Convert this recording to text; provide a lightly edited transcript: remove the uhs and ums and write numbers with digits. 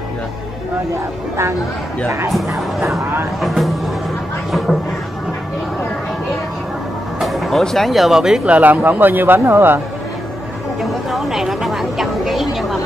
Dạ. Rồi giờ Phú Tân. Dạ. Ủa sáng giờ bà biết là làm khoảng bao nhiêu bánh hả bà? Trong cái số này là nó khoảng 100 kg nhưng mà.